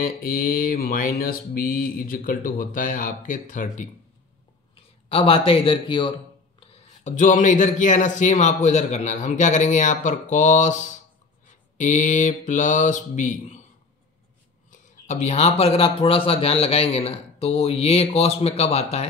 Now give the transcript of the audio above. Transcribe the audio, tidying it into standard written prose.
A minus B is equal to होता है आपके 30। अब आते हैं इधर की ओर। अब जो हमने इधर किया है ना सेम आपको इधर करना है। हम क्या करेंगे यहाँ पर cos A plus B. अब यहाँ पर अगर आप थोड़ा सा ध्यान लगाएंगे ना तो ये कॉस में कब आता है?